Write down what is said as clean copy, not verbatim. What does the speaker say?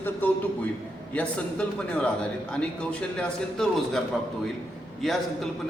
तर कौतुक होईल या संकल्पनेवर आधारित आणि कौशल्य असेल तर रोजगार प्राप्त होईल या संकल्पने.